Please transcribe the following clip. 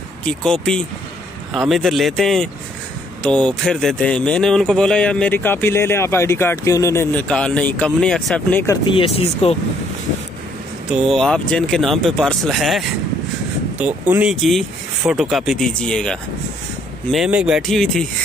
की कॉपी हम इधर लेते हैं तो फिर देते हैं। मैंने उनको बोला यार मेरी कॉपी ले लें आप आईडी कार्ड की, उन्होंने कहा नहीं, कंपनी एक्सेप्ट नहीं करती है इस चीज़ को, तो आप जिनके नाम पे पार्सल है तो उन्हीं की फ़ोटो कॉपी दीजिएगा। मैम एक बैठी हुई थी।